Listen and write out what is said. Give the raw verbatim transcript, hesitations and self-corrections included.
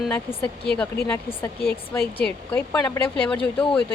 નાખી શકીએ, કકડી નાખી શકીએ, x Y Z કંઈ પણ આપણે ફ્લેવર જોઈતો હોય તો.